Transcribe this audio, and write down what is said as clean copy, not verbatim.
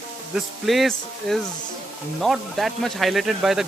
This place is not that much highlighted by the